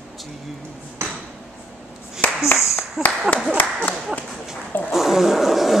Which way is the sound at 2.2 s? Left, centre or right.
Left.